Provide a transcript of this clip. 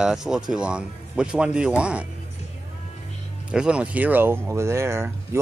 It's a little too long. Which one do you want? There's one with Hero over there. You